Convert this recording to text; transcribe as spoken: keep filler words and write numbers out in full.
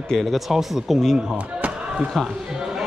给那个超市供应哈。你看。